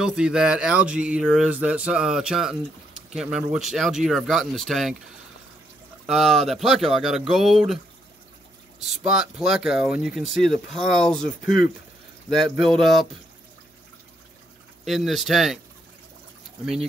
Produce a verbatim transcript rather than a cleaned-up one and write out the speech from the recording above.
Filthy that algae eater is. That uh, can't remember which algae eater I've got in this tank. Uh, that Pleco. I got a gold spot Pleco, and you can see the piles of poop that build up in this tank. I mean, you